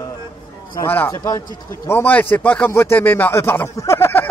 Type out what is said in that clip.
Voilà. C'est pas un petit truc. Bon bref, c'est pas comme votre MMA. Pardon.